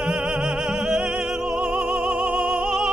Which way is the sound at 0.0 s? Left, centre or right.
Centre.